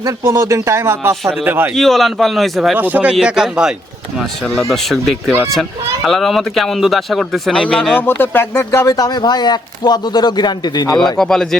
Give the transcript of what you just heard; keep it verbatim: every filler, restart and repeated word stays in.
পনেরো দিন টাইম আর বাচ্চা দিতে ভাই। কি ওলান পালন হয়েছে ভাই প্রথম ইয়েতে ভাই। মাশাআল্লাহ, দর্শক দেখতে পাচ্ছেন। আল্লাহর রহমতে কেমন দুধ আশা করতেছেন এই বিনে? আল্লাহর রহমতে প্রেগনেন্ট গাভী আমি ভাই এক পোয়া দুধেরও গ্যারান্টি দিইনি। আল্লাহ কপালে যে।